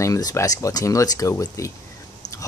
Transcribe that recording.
Name of this basketball team. Let's go with the